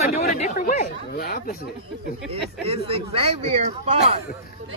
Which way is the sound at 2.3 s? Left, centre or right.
Centre.